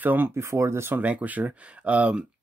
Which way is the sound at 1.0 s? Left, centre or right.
Right.